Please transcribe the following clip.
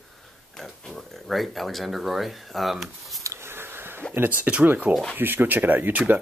Right? Alexander Roy. And it's really cool. You should go check it out.